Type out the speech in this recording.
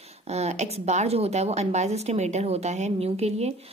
X बार जो होता है वो अनबायस्ड एस्टिमेटर होता है म्यू के लिए।